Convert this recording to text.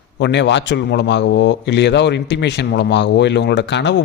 ஒன்றே வாட்சொல் மூலமாகவோ இல்லை ஏதாவது ஒரு இன்டிமேஷன் மூலமாகவோ இல்லை உங்களோட கனவு.